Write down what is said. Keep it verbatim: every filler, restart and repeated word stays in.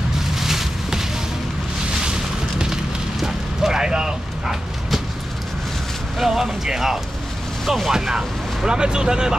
过来咯，来，来，我问一下吼，讲完啦，有人欲煮汤的无？